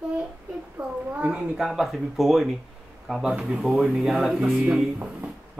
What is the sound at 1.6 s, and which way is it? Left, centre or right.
Speech, centre.